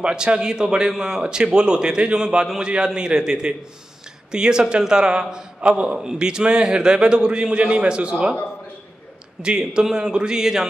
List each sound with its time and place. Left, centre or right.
0.0 s a man's voice: right
5.9 s a man's voice: centre
9.4 s a man's voice: right